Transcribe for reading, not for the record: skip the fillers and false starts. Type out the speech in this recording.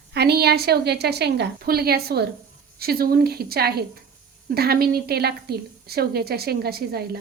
आणि या शेवग्याच्या शेंगा फुल गॅसवर शिजवून घ्यायच्या आहेत. 10 मिनिटे लागतील शेवग्याच्या शेंगा शिजायला.